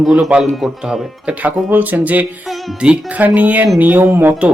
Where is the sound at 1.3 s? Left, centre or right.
Right.